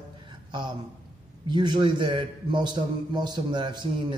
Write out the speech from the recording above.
Usually most of them that I've seen.